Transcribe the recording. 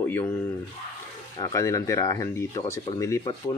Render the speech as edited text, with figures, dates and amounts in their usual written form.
Yung kanilang tirahan dito kasi pag nilipat po.